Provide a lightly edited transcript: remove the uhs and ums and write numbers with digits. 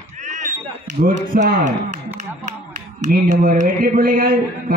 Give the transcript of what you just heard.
Good shot. மீண்டும் ஒரு வெற்றி புள்ளிகள்.